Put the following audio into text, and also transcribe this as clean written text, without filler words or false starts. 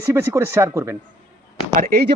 বেশি বেশি করে শেয়ার করবেন। আর এই যে।